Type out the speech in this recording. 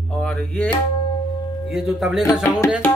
और ये जो तबले का साउंड है।